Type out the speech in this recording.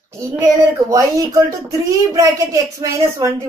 இங்க என்ன இருக்கு? Y equal to 3 bracket x minus 1 the.